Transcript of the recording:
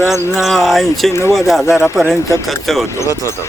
80-90 हजारापर्यंत खर्च होतो. होत होतो.